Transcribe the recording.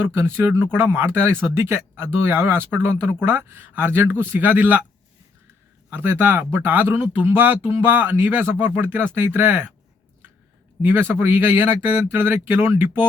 ಕನ್ಸಿಡರ್ನು ಕೂಡ ಮಾಡ್ತಾ ಇಲ್ಲ ಈ ಸದ್ಯಕ್ಕೆ. ಅದು ಯಾವ ಹಾಸ್ಪಿಟ್ಲು ಅಂತಲೂ ಕೂಡ ಅರ್ಜೆಂಟ್ಗೂ ಸಿಗೋದಿಲ್ಲ, ಅರ್ಥ ಆಯ್ತಾ? ಬಟ್ ಆದ್ರೂ ತುಂಬ ತುಂಬ ನೀವೇ ಸಫರ್ ಪಡ್ತೀರಾ ಸ್ನೇಹಿತರೆ, ನೀವೇ ಸಫರ್. ಈಗ ಏನಾಗ್ತಾದೆ ಅಂತ ಹೇಳಿದ್ರೆ, ಕೆಲವೊಂದು ಡಿಪೋ.